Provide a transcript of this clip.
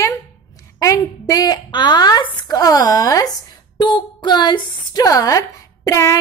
And they ask us to construct.